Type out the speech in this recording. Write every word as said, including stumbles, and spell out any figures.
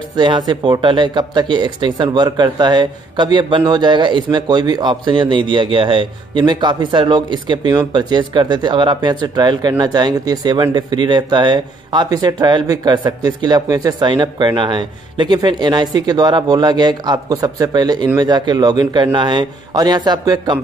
यहाँ से पोर्टल है, कब तक ये एक्सटेंशन वर्क करता है, कब ये बंद हो जाएगा, इसमें कोई भी ऑप्शन ये नहीं दिया गया है। जिनमें काफ़ी सारे लोग इसके प्रीमियम परचेज करते थे। अगर आप यहाँ से ट्रायल करना चाहेंगे तो ये seven day free रहता है, आप इसे ट्रायल भी कर सकते हैं। इसके लिए आपको यहाँ से साइन अप करना है। लेकिन फिर एन आई सी के द्वारा बोला गया है कि आपको सबसे पहले इनमें जाके लॉगिन करना है और यहाँ से आपको एक।